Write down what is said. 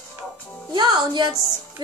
Ja, und jetzt.